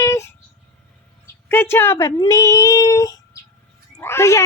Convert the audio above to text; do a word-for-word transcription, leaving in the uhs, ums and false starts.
ก็ชอบแบบนี้ ตัวใหญ่